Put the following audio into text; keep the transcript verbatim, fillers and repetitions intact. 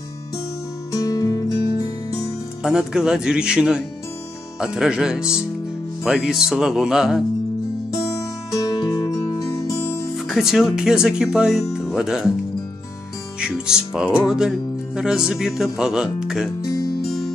А над гладью речной, отражаясь, повисла луна. В котелке закипает вода, чуть поодаль разбита палатка.